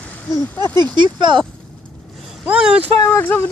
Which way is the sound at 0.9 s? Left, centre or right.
Right.